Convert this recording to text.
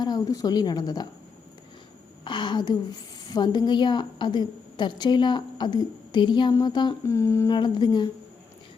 யாராவது சொல்லி நடந்ததா? அது வந்துங்கய்யா, அது தற்செயலாக, அது தெரியாமல் தான் நடந்ததுங்க.